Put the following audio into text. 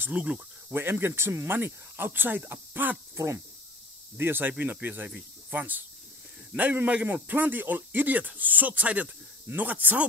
Lukluk, we em ken kisim mani outside apart from DSIP na PSIP funds. Na yumi makim ol planti ol idiot, short-sighted, nogat save.